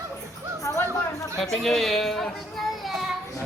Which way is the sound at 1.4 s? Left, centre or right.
Centre.